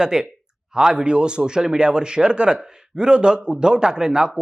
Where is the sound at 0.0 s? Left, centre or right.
Centre.